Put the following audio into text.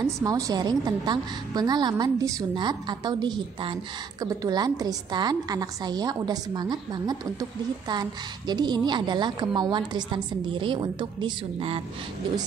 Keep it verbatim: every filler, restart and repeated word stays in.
Mau sharing tentang pengalaman disunat atau dihitan. Kebetulan Tristan, anak saya, udah semangat banget untuk dihitan. Jadi ini adalah kemauan Tristan sendiri untuk disunat. Di usia